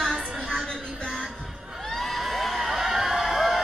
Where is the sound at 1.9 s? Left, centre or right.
Centre.